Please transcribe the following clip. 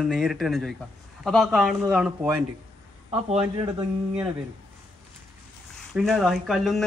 നേരിട്ട് തന്നെ ചോദിക്കാം. അപ്പോൾ ആ കാണുന്നതാണ് പോയിന്റ്. ആ പോയിന്റിനടുത്ത് ഇങ്ങനെ വരും. പിന്നെ ഈ കല്ലുന്ന്.